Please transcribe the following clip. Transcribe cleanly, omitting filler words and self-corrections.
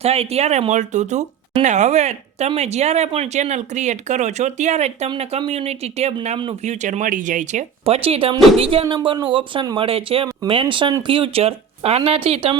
થાય ત્યારે મળતું હતું અને હવે તમે જ્યારે પણ ચેનલ ક્રિએટ કરો છો ત્યારે જ તમને કમ્યુનિટી ટેબ નામનું ફીચર મળી જાય છે. પછી તમને બીજા નંબરનું ઓપ્શન મળે છે મેન્શન ફીચર. આનાથી તમે